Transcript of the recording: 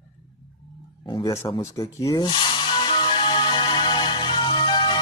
Vamos ver essa música aqui.